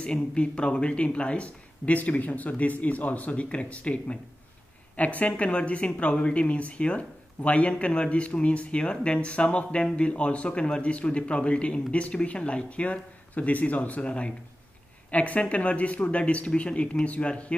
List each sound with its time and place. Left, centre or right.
0.0 s speech: left